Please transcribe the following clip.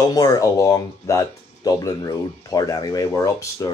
Somewhere along that Dublin Road part anyway, we're upstairs.